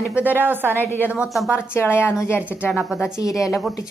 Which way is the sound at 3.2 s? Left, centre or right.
Left.